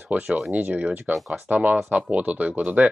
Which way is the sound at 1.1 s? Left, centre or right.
Right.